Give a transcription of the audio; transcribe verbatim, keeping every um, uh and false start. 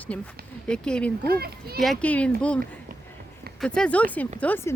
Який він був, який він був, то це зовсім зовсім.